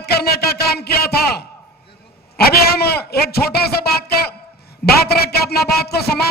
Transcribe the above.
करने का काम किया था। अभी हम एक छोटा सा बात रख के अपना बात को समाप्त।